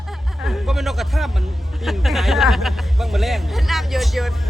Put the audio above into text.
ก็เป็นนกกระทามันปิ้งขายบ้างมาแรง น้ำหยดหยด